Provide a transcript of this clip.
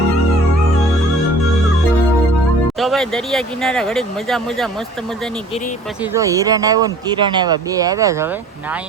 તો ભાઈ દરિયા કિનારે ઘડીક મજા મજા મસ્ત મજાની કરી. પછી જો હિરણ આવ્યો ને કિરણ આવ્યા, બે આવ્યા છે હવે ને.